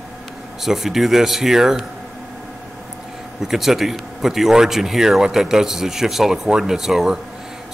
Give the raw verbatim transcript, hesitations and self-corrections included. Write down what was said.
So if you do this here, we can set the put the origin here. What that does is it shifts all the coordinates over.